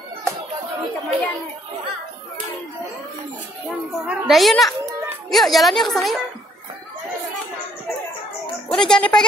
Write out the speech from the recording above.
Udah yuk nak. Yuk jalan yuk ke sana yuk. Udah jangan dipegang.